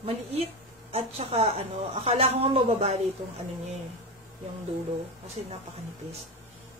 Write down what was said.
Maliit. At saka, ano, akala ko nga mababali itong ano niya eh, yung dulo. Kasi napakanipis.